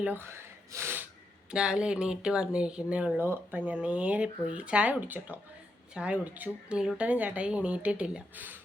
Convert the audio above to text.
Hello, രാവിലെ എണീറ്റ് വന്നിരിക്കുന്നേ ഉള്ളൂ. അപ്പം ഞാൻ നേരെ പോയി ചായ കുടിച്ചിട്ടോ. ചായ കുടിച്ചു. നീലൂട്ടനും ചേട്ടായി എണീറ്റിട്ടില്ല.